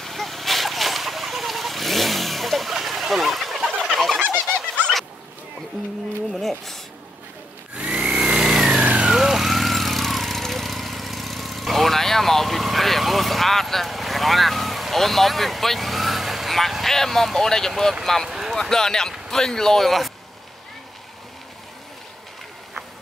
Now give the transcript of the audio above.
អូនឯងមកពីពេញមើលស្អាតណាស់អូនមកពីពេញមកអែមបងប្អូនឯងមើលមកដល់អ្នកពេញលយមក។